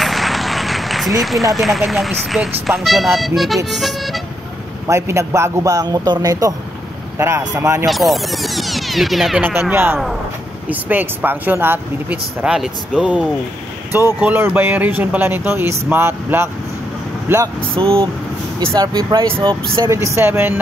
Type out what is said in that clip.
Silipin natin ang kanyang specs, function at benefits. May pinagbago ba ang motor na ito? Tara, samahan niyo ako. Silipin natin ang kanyang specs, function at benefits. Tara, let's go! So, color variation pala nito is matte black. Black. So, SRP price of 77.